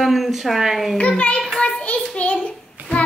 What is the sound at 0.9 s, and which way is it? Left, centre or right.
Speech, left.